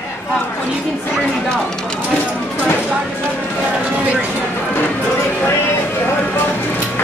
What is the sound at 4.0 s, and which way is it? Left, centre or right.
Speech, right.